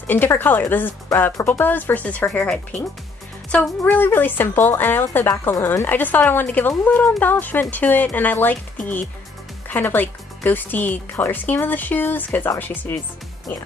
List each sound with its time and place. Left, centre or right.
0.0 s speech: left
3.8 s speech: left